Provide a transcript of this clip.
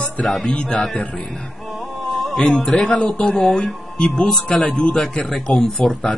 Nuestra vida terrena. Entrégalo todo hoy y busca la ayuda que reconfortará.